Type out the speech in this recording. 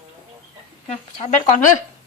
ชาร์จแบตก่อนเฮ้ย